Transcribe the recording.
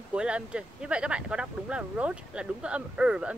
Cuối là âm t. Như vậy các bạn có đọc đúng là road là đúng có âm r và âm.